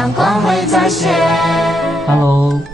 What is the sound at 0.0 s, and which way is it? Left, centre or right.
Music, centre.